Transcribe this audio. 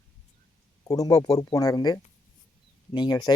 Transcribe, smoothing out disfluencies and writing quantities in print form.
குடும்ப பொறுப்புணர்ந்து நீங்கள்.